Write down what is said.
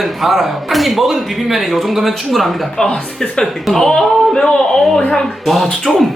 다 알아요. 한 입 먹은 비빔면에 요 정도면 충분합니다. 아, 세상에. 어, 매워. 어, 향. 와, 저 조금.